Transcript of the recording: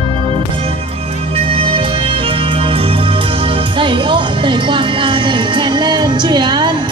Đẩy quạt, đẩy kèn lên, chuyển.